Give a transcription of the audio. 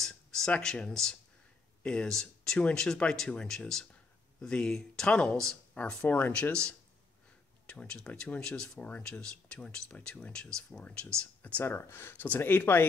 Sections is 2 inches by 2 inches. The tunnels are 4 inches, 2 inches by 2 inches, 4 inches, 2 inches by 2 inches, 4 inches, etc. So it's an 8 by